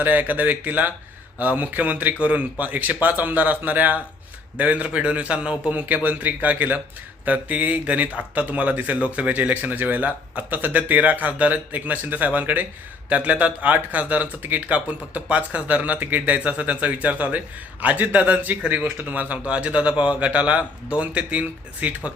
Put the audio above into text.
एखाद्या व्यक्तीला मुख्यमंत्री करून 105 आमदार असणाऱ्या देवेंद्र फडणवीसांना उपमुख्यमंत्री का केलं, तर ती गणित आत्ता तुम्हाला दिसेल लोकसभेच्या इलेक्शनाच्या वेळेला. आत्ता सध्या 13 खासदार आहेत एकनाथ शिंदे साहेबांकडे. त्यातल्या त्यात 8 खासदारांचं तिकीट कापून फक्त 5 खासदारांना तिकीट द्यायचं असं त्यांचा विचार चालू आहे. अजितदादांची खरी गोष्ट तुम्हाला सांगतो, अजितदादा पवार गटाला 2 ते 3 सीट फक्त.